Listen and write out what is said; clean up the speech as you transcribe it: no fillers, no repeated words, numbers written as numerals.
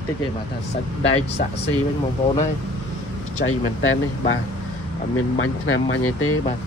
តិចទេបាទថាសាច់ដែកសាក់ស៊ីវិញបងប្អូនហើយខ្ចីមែនតើនេះបាទអត់មានបាញ់ថ្នាំបាញ់អីទេបាទ។